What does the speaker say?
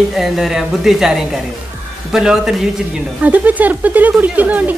എന്താ പറയാ, ബുദ്ധി വെച്ച് ആരെയും അറിയോ? ഇപ്പൊ ലോകത്തിൽ ജീവിച്ചിരിക്കണ്ടോ? അതിപ്പോ ചെറുപ്പത്തില് കുടിക്കുന്നോണ്ട്.